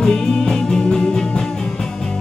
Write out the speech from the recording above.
Leave me.